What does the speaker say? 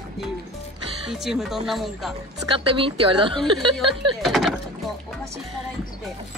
っていう。リチウムどんなもんか。使ってみって言われた。使ってみていいよって、ちょっとお貸しいただいてて。